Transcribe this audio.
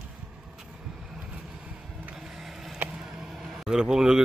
그래 보면 여기.